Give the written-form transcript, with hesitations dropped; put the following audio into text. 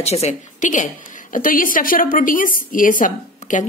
अच्छे से, ठीक है। तो ये structure of proteins, ये सब क्या।